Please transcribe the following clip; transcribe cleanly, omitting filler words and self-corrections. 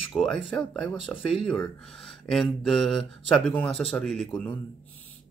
Ko, I felt I was a failure. And sabi ko nga sa sarili ko noon,